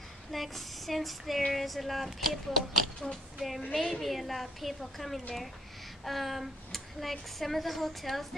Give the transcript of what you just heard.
Like, since there is a lot of people, well, there may be a lot of people coming there. Like some of the hotels.